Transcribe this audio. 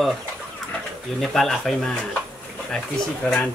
यो नेपाल आफैमा कृषि प्रधान।